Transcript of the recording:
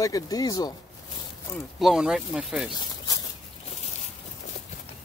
Like a diesel. Oh, it's blowing right in my face.